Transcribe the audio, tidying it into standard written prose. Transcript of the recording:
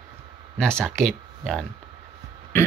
Na sakit. Yan.